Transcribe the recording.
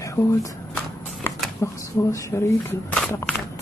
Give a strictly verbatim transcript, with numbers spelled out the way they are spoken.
الحوت بخصوص شريك المستقبل.